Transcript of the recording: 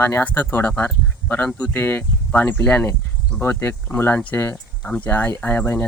पाणी असतं थोडंफार, परंतु ते पाणी पिल्याने बहुतेक मुलांचे, आमच्या आया बहिणी.